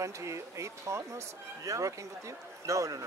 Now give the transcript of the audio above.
28 partners working with you? No.